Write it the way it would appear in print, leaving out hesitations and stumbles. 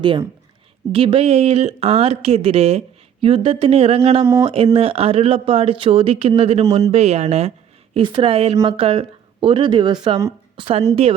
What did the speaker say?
ഗിബെയയിൽ ആർക്കെതിരെ യുദ്ധത്തിന് ഇറങ്ങണമോ എന്ന് അരുളപ്പാട് ചോദിക്കുന്നതിനു മുൻപേയാണ് ഇസ്രായേൽ മക്കൾ ഒരു ദിവസം സന്ധ്യ.